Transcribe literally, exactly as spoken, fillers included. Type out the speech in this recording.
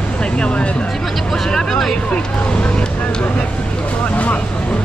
自分でこう調べないと。うまい。